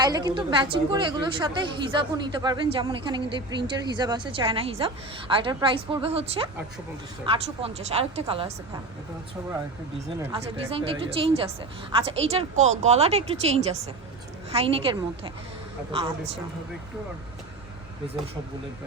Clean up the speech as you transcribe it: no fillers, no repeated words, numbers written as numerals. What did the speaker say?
চাইলে কিন্তু ম্যাচিং করে এগুলোর সাথে হিজাবও নিতে পারবেন। যেমন এখানে কিন্তু এই প্রিন্টের হিজাব আছে, চায়না হিজাব। আর এটার প্রাইস পড়বে হচ্ছে 850 টাকা। 850। আরেকটা কালার আছে ভাই। এটা হচ্ছে আবার আরেকটা ডিজাইন। আচ্ছা, ডিজাইনটা একটু চেঞ্জ আছে। আচ্ছা, এইটার গলাটা একটু চেঞ্জ আছে হাইনেকের মধ্যে। আচ্ছা। ডিফারেন্ট হবে একটু, আর ডিজাইন সবগুলো।